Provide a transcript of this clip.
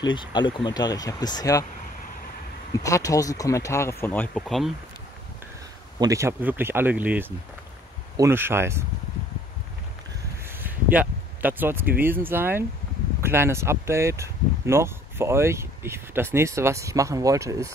Alle Kommentare. Ich habe bisher ein paar tausend Kommentare von euch bekommen. Und ich habe wirklich alle gelesen. Ohne Scheiß. Ja, das soll's gewesen sein. Kleines Update noch für euch. Das nächste, was ich machen wollte, ist